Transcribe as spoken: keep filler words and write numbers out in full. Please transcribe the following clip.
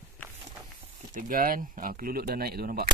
Kita gan, ha, kelulut dah naik tu nampak.